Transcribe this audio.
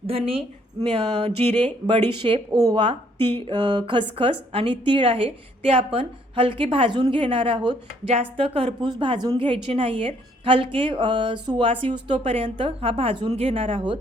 धने, जिरे, बडीशेप, ओवा, खसखस आणि तीळ आहे ते आपण हलके भाजून घेणार आहोत. जास्त खरपूस भाजून घ्यायचे नाही आहेत, हलके सुवास येऊस्तोपर्यंत हा भाजून घेणार आहोत.